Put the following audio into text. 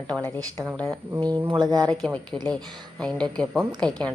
കേട്ടോ വളരെ ഇഷ്ടം. നമ്മുടെ മീൻ മുളകാറൊക്കെ വയ്ക്കൂലേ, അതിന്റെയൊക്കെ ഒപ്പം കഴിക്കാൻ.